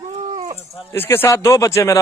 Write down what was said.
इसके साथ दो बच्चे मेरा।